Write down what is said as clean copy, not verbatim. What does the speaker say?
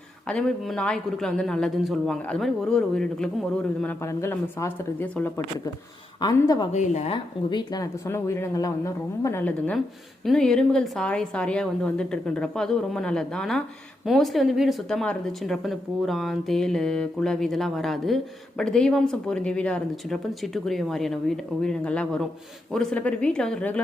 அதே மாதிரி நாய் குறுக்கில் வந்து நல்லதுன்னு சொல்லுவாங்க. அது மாதிரி ஒரு ஒரு உயிரினங்களுக்கும் ஒரு ஒரு விதமான பலன்கள் நம்ம சாஸ்திர ரீதியாக சொல்லப்பட்டிருக்கு. அந்த வகையில் உங்கள் வீட்டில் நான் இப்போ சொன்ன உயிரினங்கள்லாம் வந்து ரொம்ப நல்லதுங்க. இன்னும் எறும்புகள் சாறை சாறையாக வந்து வந்துட்டு இருக்குன்றப்போ அதுவும் ரொம்ப நல்லது தான். ஆனால் மோஸ்ட்லி வந்து வீடு சுத்தமாக இருந்துச்சுன்றப்ப இந்த பூரான், தேள், குளவி இதெல்லாம் வராது. பட் தெய்வாம்சம் பொருந்திய வீடாக இருந்துச்சுன்றப்ப இந்த சிட்டுக்குருவி மாதிரியான உயிரினங்கள்லாம் வரும். ஒரு சில பேர் வீட்டில் வந்து ரெகுலர்.